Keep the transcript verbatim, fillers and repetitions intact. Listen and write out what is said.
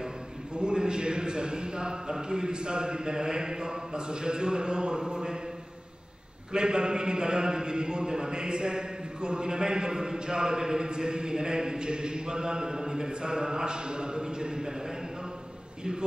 Il Comune di Cerreto Sannita, l'Archivio di Stato di Benevento, l'Associazione Nuovo Morcone, Club Alpino Italiano di Piedimonte Matese, il Coordinamento Provinciale per le iniziative inerenti ai centocinquanta anni dell'anniversario della nascita della provincia di Benevento, il